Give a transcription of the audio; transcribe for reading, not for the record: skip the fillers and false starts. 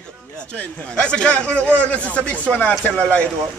Strength, man. Right, because the world, this is a big son, I tell a lie though.